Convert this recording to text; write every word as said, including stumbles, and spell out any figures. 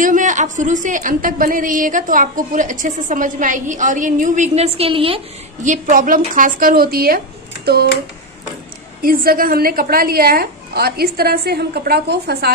Video में आप शुरू से अंत तक बने रहिएगा तो आपको पूरे अच्छे से समझ में आएगी। और ये न्यू बिगनर्स के लिए ये प्रॉब्लम खासकर होती है। तो इस जगह हमने कपड़ा लिया है और इस तरह से हम कपड़ा को फंसा।